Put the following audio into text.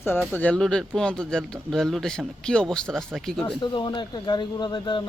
তারা তো জেল রোডের পুরাতন রেল রোডের সামনে কি অবস্থা রাস্তা, কি করবেন? রাস্তা তো অনেক একটা গাড়ি ঘোড়া যাইতে।